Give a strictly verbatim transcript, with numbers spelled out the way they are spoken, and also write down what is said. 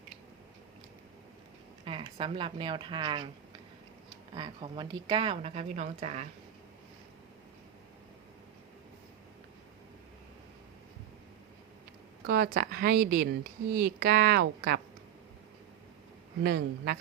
อ่าสำหรับแนวทาง อของวันที่เก้านะคะพี่น้องจ๋า ก็จะให้เด่นที่เก้ากับ หนึ่งนะคะ